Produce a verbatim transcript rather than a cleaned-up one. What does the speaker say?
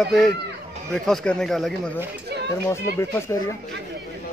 पे ब्रेकफास्ट करने का अलग ही मज़ा है। यार मौसम लोग ब्रेकफास्ट कर रही है।